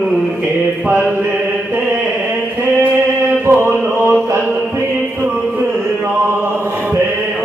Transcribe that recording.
के पलते थे, बोलो कल भी टुकड़ों पे।